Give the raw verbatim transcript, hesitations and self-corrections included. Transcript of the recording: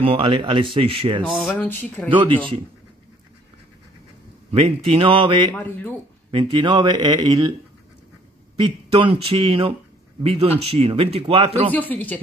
Alle, alle Seychelles. No, non ci credo. dodici. ventinove. Marilù. ventinove è il pittoncino, bidoncino. ventiquattro. Lo zio Felice.